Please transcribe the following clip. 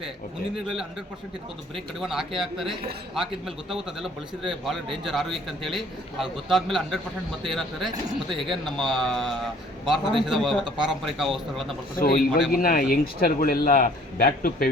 ಮುಂದಿನ ದಿನಗಳಲ್ಲಿ 100% ಇದಕ್ಕೊಂದು ಬ್ರೇಕ್ ಕಡಿವಾಣ ಹಾಕೇ ಹಾಕ್ತಾರೆ. ಹಾಕಿದ್ಮೇಲೆ ಗೊತ್ತಾಗುತ್ತೆ ಅದೆಲ್ಲ ಬಳಸಿದ್ರೆ ಭಾಳ ಡೇಂಜರ್ ಆರೋಗ್ಯಕ್ಕೆ ಅಂತೇಳಿ. ಅದು ಗೊತ್ತಾದ್ಮೇಲೆ 100% ಮತ್ತೆ ಏನಾಗ್ತಾರೆ, ಮತ್ತೆ ಎಗೇನ್ ನಮ್ಮ ಭಾರತ ದೇಶದ ಮತ್ತು ಪಾರಂಪರಿಕ ವಸ್ತ್ರಗಳನ್ನ ಸೊ ಬಳಸೋದಕ್ಕೆ ಇವಾಗಿನ ಯಂಗ್ಸ್ಟರ್ಗಳೆಲ್ಲ ಬ್ಯಾಕ್ ಟು.